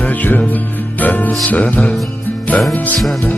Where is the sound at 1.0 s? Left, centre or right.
Left.